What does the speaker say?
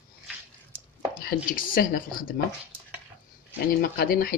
راح تجيك سهلة في الخدمة، يعني المقادير راح.